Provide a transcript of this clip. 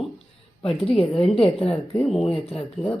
படிச்சுட்டு 2 எத்தனை இருக்குது, 3 எத்தனை இருக்குங்கிறத.